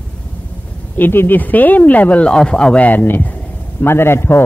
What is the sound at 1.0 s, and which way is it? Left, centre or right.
A man's voice, left.